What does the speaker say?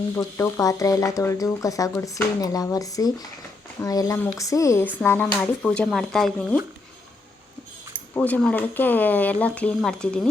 ಬಿಟ್ಟು ಪಾತ್ರೆ ಎಲ್ಲ ತೊಳೆದು, ಕಸ ಗುಡಿಸಿ, ನೆಲ ಒರೆಸಿ, ಎಲ್ಲ ಮುಗಿಸಿ ಸ್ನಾನ ಮಾಡಿ ಪೂಜೆ ಮಾಡ್ತಾಯಿದ್ದೀನಿ. ಪೂಜೆ ಮಾಡೋದಕ್ಕೆ ಎಲ್ಲ ಕ್ಲೀನ್ ಮಾಡ್ತಿದ್ದೀನಿ.